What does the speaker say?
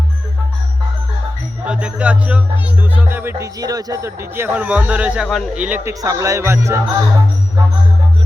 তো দেখতে পাচ্ছ 200 কেবি ডিজি রয়েছে। তো ডিজি এখন বন্ধ রয়েছে, এখন ইলেকট্রিক সাপ্লাই পাচ্ছে।